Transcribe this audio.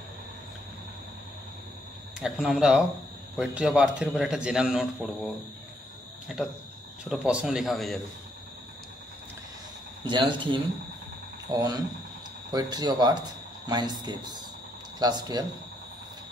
এখন আমরা poetry of আর্থের উপর একটা জেনারেল নোট পড়ব, একটা ছোট প্রশ্ন লেখা হয়ে যাবে। General theme on Poetry of Earth, Mindscapes, class 12.